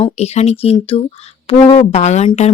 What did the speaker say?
এখানে কিন্তু পুরো বাগানটার।